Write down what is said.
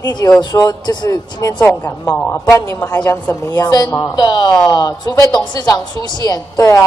丽姐有说，就是今天重感冒啊，不然你们还想怎么样吗？真的，除非董事长出现。对啊。